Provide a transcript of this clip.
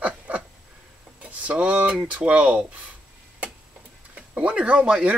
Song 12. I wonder how my